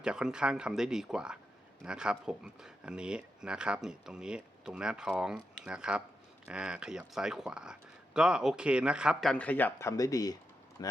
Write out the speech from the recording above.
จะค่อนข้างทำได้ดีกว่านะครับผมอันนี้นะครับนี่ตรงนี้ตรงหน้าท้องนะครับขยับซ้ายขวา ก็โอเคนะครับ การขยับทำได้ดี